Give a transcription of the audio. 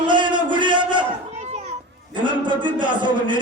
ಮಲ್ಲಯ್ಯನ ಗುಡಿ ಅದ. ದಿನಂಪ್ರತಿ ದಾಸೋಹ.